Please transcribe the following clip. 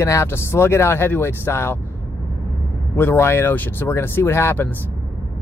Going to have to slug it out heavyweight style with Ryan Ocean. So we're going to see what happens.